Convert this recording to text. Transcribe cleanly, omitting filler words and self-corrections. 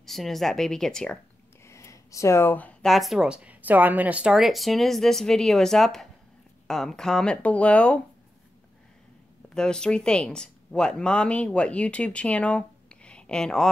As soon as that baby gets here. So that's the rules. So I'm going to start it as soon as this video is up. Comment below those three things. What mommy, what YouTube channel, and